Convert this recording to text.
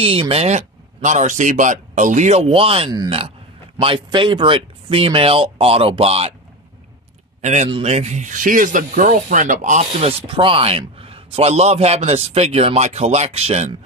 Man, not Arcee, but Elita 1, my favorite female Autobot. And then she is the girlfriend of Optimus Prime. So I love having this figure in my collection.